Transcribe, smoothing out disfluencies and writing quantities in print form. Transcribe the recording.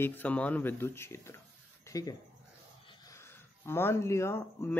एक समान विद्युत क्षेत्र, ठीक है। मान लिया।